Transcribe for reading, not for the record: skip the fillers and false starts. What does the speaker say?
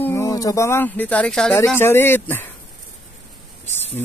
Oh, coba Mang, ditarik salit. Tarik salit.